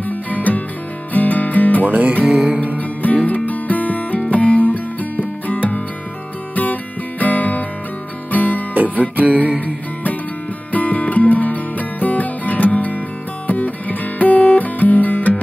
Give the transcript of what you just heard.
Wanna hear you every day.